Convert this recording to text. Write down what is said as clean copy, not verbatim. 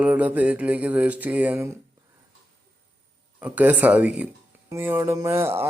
പേരിലേക്ക് രജിസ്റ്റർ ചെയ്യാനും ഒക്കെ സാധിക്കും. ഭൂമിയുടമ.